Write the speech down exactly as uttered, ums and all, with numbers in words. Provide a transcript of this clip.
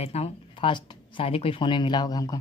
इतना फास्ट शायद ही कोई फ़ोन में मिला होगा हमको।